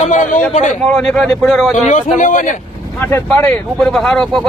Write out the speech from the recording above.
તમારે જોવું પડે. મોળો નીકળે ને પડ્યો રહેવા તો લ્યો શું લેવાને? માથે જ પાડે ઉપર ઉપર હારો.